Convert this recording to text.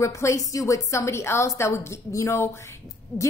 Replace you with somebody else that would, you know, give